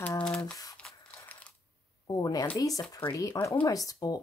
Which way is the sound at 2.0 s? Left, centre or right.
Left.